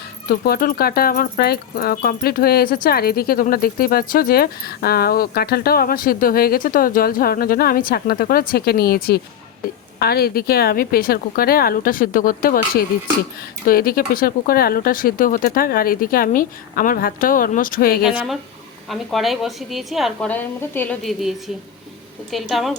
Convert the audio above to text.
তো পটল কাটা আমার প্রায় কমপ্লিট হয়ে এসেছে। আর এদিকে তোমরা দেখতেই পাচ্ছ যে কাঁঠালটাও আমার সিদ্ধ হয়ে গেছে। তো জল ঝরানোর জন্য আমি ছাকনাতে করে ছেঁকে নিয়েছি। আর এদিকে আমি প্রেশার কুকারে আলুটা সিদ্ধ করতে বসিয়ে দিচ্ছি। তো এদিকে প্রেশার কুকারে আলুটা সিদ্ধ হতে থাক, আর এদিকে আমি আমার ভাতটাও অলমোস্ট হয়ে গেছে। আমি কড়াই বসিয়ে দিয়েছি, আর কড়াইয়ের মধ্যে তেলও দিয়ে দিয়েছি। তো তেলটা আমার